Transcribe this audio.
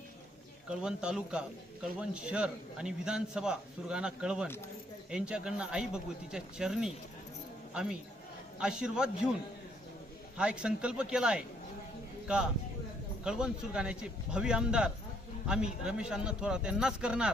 कळवण तालुका, कळवण शहर आणि विधानसभा सुरगाणा कळवण यांच्याकडनं आई भगवतीच्या चरणी आम्ही आशीर्वाद घेऊन हा एक संकल्प केला आहे का कळवण सुरगाण्याचे भावी आमदार आम्ही रमेश अण्णा थोरात यांनाच करणार.